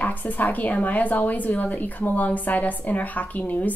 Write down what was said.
Access Hockey MI. As always, we love that you come alongside us in our hockey news.